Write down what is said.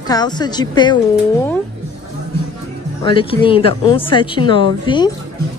Calça de PU. Olha que linda, 179.